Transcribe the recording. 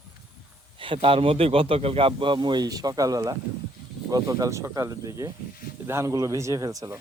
তার মধ্যে গতকালকে আব্বু আম্মু এই সকালবেলা, গতকাল সকালের দিকে ধানগুলো ভিজিয়ে ফেলছিল।